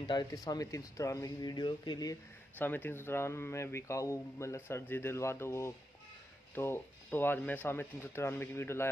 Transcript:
आई थी सामी 393 की वीडियो के लिए। सामी 393 में बिकाऊ मतलब सर जी दिलवा दो वो, तो आज मैं सामी 393 की वीडियो लाया।